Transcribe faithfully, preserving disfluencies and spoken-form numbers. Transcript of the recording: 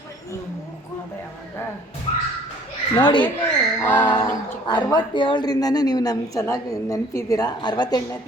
ಹ್ಮ್, ಅದೇ ಅವಾಗ. ನೋಡಿ, ಅರವತ್ತೇಳರಿಂದನೂ ನೀವು ನಮ್ಗೆ ಚೆನ್ನಾಗಿ ನೆನಪಿದ್ದೀರಾ. ಅರವತ್ತೆಂಟನೇ.